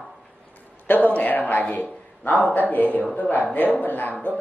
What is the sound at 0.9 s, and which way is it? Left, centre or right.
A man's voice, left.